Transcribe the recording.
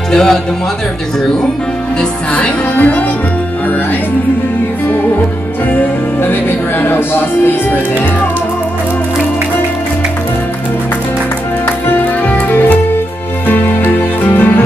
The mother of the groom this time. All right. A big, big round of applause, please, for them.